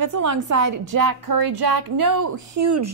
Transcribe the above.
It's alongside Jack Curry. Jack, no huge